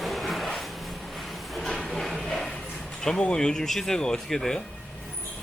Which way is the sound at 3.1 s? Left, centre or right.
Centre.